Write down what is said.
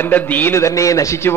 അവന്റെ ദീന് തന്നെ നശിച്ചു.